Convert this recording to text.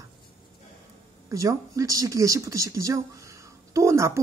그죠? 일치시키게 shift 시키죠? 또 나쁜.